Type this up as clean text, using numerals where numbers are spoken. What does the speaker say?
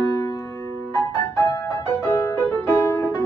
(no speech)